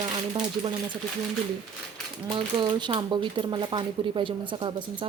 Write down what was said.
आणि भाजी बनवण्यासाठी ठेवून दिली. मग शांभवी तर मला पाणीपुरी पाहिजे म्हणून सकाळपासून.